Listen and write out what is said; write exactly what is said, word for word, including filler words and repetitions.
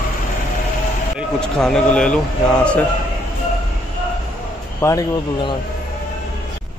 कुछ खाने को ले लूँ यहाँ से, पानी की बोतल देना।